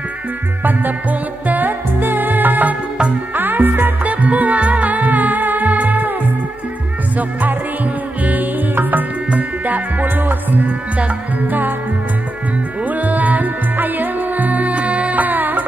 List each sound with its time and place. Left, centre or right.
1.5 s music: right
12.8 s music: right